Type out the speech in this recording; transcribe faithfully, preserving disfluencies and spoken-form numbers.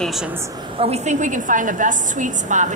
Where we think we can find the best sweet spot.